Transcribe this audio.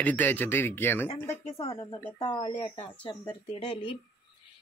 അരി തേച്ചിട്ട് ഇരിക്കുകയാണ്. എന്തൊക്കെ സാധനമൊന്നുമില്ല, താളിയാട്ടാ, ചെമ്പരത്തിയുടെ ഇലയും.